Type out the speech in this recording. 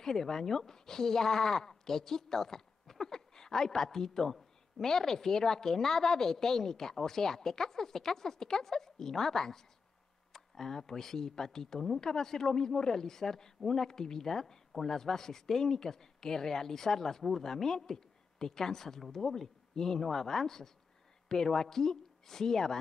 De baño? Ya, qué chistosa. Ay, Patito. Me refiero a que nada de técnica, o sea, te cansas, te cansas, te cansas y no avanzas. Ah, pues sí, Patito, nunca va a ser lo mismo realizar una actividad con las bases técnicas que realizarlas burdamente. Te cansas lo doble y no avanzas. Pero aquí sí avanzas.